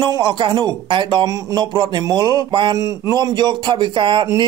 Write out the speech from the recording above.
ក្នុងឱកាសនោះ ឯកឧត្តមនប់រតនិមលបាននាំយកថវិកានា